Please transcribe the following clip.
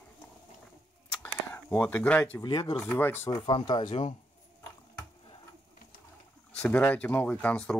Вот, играйте в Лего, развивайте свою фантазию. Собирайте новые конструкции.